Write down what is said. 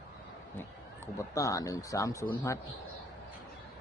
นี่คูโบต้า130 พัด